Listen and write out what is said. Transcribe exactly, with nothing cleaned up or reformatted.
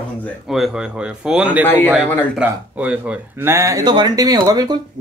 है। ओए होए होए, फोन देखो भाई। Eleven ultra. ओए होए, नया, ये तो वारंटी में होगा बिल्कुल।